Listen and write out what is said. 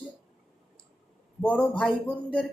বড় ভাই বোনদের।